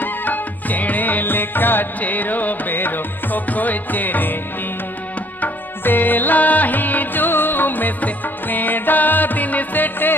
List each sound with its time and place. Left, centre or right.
0.0 s music: left
5.4 s music: left